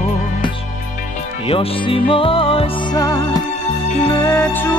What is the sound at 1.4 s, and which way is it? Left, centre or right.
Music, left.